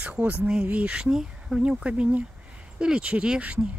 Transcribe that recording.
Схозные вишни в Нюкабине или черешни.